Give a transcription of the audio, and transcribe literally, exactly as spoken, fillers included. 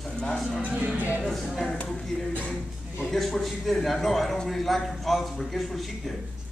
Last time, Santana Cookie and everything. Well, guess what she did? And I know I don't really like her politics, but guess what she did?